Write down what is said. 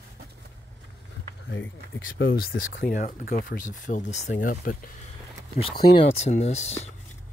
I exposed this clean out. The gophers have filled this thing up, but there's cleanouts in this.